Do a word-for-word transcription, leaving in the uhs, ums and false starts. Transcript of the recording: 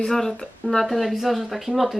Na telewizorze taki motyw.